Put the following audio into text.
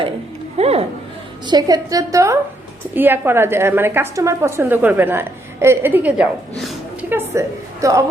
হ্যাঁ, সেক্ষেত্রে তো ইয়া করা যায়, মানে কাস্টমার পছন্দ করবে না। এদিকে যাও, ঠিক আছে? তো।